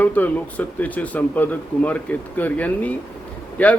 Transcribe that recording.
होतं लोकसत्तेचे संपादक कुमार केतकर यांनी या.